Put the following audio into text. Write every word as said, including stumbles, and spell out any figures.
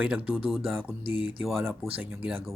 Ay nagdududa kundi tiwala po sa inyong ginagawa.